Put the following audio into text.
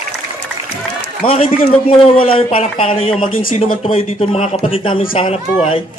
Mga kaibigan, huwag mawawala yung palakpakan ninyo. Maging sino man tumayo dito mga kapatid namin sa hanap buhay.